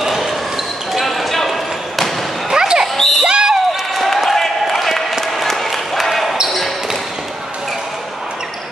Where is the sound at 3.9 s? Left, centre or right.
Centre.